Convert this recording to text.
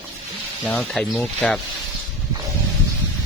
น้องไข่มุกครับ